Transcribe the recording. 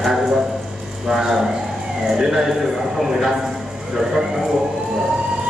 Hai như vậy. Và đến đây từ 2015 được các cán bộ.